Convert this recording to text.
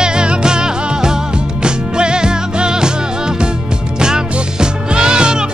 Weather, time for good.